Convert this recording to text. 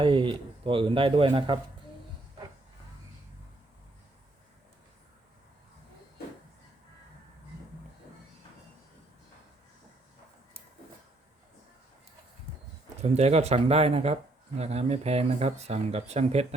ตัวอื่นได้ด้วยนะครับ สนใจก็สั่งได้นะครับ ราคาไม่แพงนะครับ สั่งกับช่างเพชร